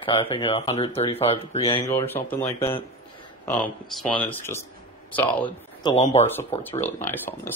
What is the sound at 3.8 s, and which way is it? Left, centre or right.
Speech, centre.